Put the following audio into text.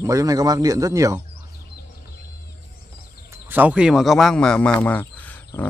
Mấy hôm nay các bác điện rất nhiều. Sau khi mà các bác mà